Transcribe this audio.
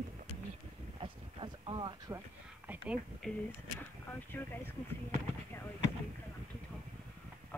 That's all actually. I think it is. I'm sure you guys can see it. I can't really see it because I'm too tall.